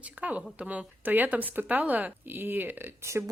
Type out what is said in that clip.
Цікавого. Тому то я там спитала, і чи